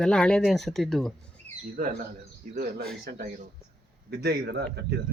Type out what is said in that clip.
ಎಲ್ಲ ಹಳೇದೇ ಅನ್ಸುತ್ತಿದ್ದು. ಇದು ಎಲ್ಲ ಹಳೇದು, ಇದು ಎಲ್ಲ ರೀಸೆಂಟ್ ಆಗಿರೋದು. ಬಿದ್ದಾಗಿದೆಲ್ಲ ಕಟ್ಟಿದ್ದಾರೆ.